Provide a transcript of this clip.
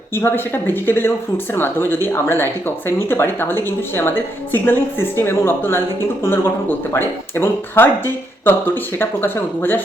কীভাবে সেটা ভেজিটেবল এবং ফ্রুটসের মাধ্যমে যদি আমরা নাইট্রিক অক্সাইড নিতে পারি, তাহলে কিন্তু সে আমাদের সিগন্যালিং সিস্টেম এবং রক্তনালীকে কিন্তু পুনর্গঠন করতে পারে। এবং থার্ড যে তত্ত্বটি সেটা প্রকাশ হয় 2000।